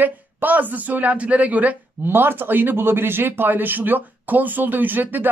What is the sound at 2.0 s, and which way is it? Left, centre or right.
Speech, right.